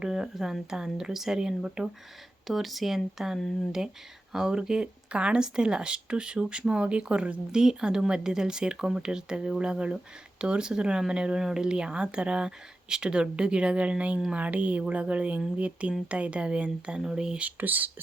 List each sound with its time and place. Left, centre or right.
0.0 s speech: centre
2.5 s speech: centre
3.3 s speech: centre
4.3 s speech: centre
7.6 s speech: centre
17.4 s speech: right